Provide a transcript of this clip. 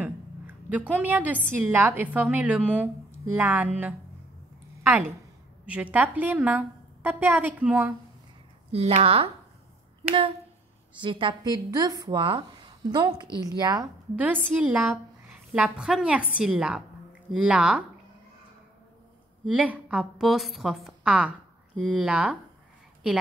De combien de syllabes est formé le mot l'âne? Allez, je tape les mains. Tapez avec moi. La, ne. J'ai tapé deux fois, donc il y a deux syllabes. La première syllabe, la, L apostrophe A, la. Et la